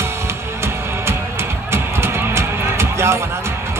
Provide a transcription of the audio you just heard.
ยาวกว่านั้น